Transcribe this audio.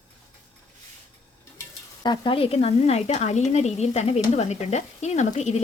തക്കാളിയൊക്കെ നന്നായിട്ട് അലിയുന്ന രീതിയിൽ തന്നെ വെന്ത് വന്നിട്ടുണ്ട്. ഇനി നമുക്ക് ഇതിലേക്ക്